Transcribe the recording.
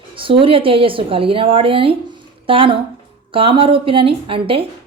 సూర్య తేజస్సు కలిగిన వాడినని, తాను కామరూపినని అంటే.